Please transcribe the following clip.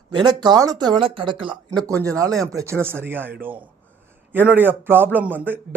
வேணா காலத்தை வேணால் கடக்கலாம், இன்னும் கொஞ்ச நாள் என் பிரச்சனை சரியாயிடும், என்னுடைய ப்ராப்ளம் வந்து.